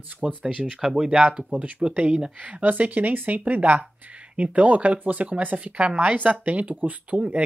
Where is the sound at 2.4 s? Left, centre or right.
Right.